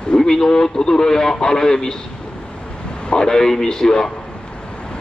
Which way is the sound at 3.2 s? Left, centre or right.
Centre.